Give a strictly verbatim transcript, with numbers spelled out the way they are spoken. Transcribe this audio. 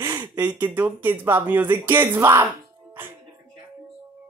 They can do Kidz Bop music. Kidz Bop!